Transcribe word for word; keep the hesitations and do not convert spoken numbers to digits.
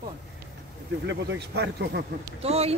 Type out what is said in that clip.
Γιατί βλέπω το έχεις πάρει το... Το.